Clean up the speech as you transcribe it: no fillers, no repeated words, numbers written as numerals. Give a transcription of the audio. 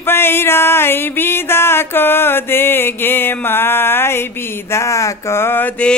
पहिराई विदा क दे गे माई, विदा क दे।